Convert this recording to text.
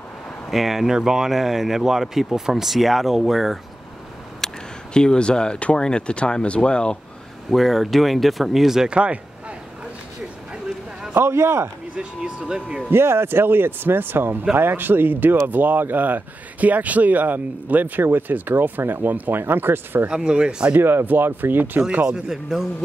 And Nirvana and a lot of people from Seattle where he was touring at the time as well, were doing different music. Hi. Hi, I was just curious. I live in the house. Oh yeah. A musician used to live here. Yeah, that's Elliott Smith's home. No. I actually do a vlog. He actually lived here with his girlfriend at one point. I'm Christopher. I'm Luis. I do a vlog for YouTube called Elliott Smith, no.